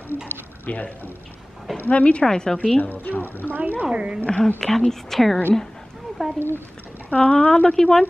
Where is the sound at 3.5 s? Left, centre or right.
Right.